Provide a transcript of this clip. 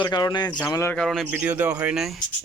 কারণে, ঝামেলার কারণে ভিডিও দেওয়া হয় নাই।